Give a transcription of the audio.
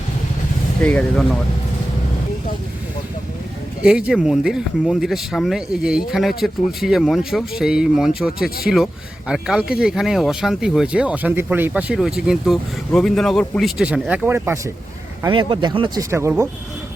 ঠিক আছে, ধন্যবাদ। এই যে মন্দিরের সামনে এই যে এইখানে হচ্ছে তুলসী যে মঞ্চ, সেই মঞ্চ হচ্ছে ছিল। আর কালকে যে এখানে অশান্তি হয়েছে, অশান্তির ফলে এই পাশেই রয়েছে কিন্তু রবীন্দ্রনগর পুলিশ স্টেশন, একেবারে পাশে। আমি একবার দেখানোর চেষ্টা করব।